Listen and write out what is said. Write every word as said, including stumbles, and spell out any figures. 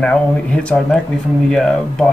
Now only hits automatically from the uh, boss.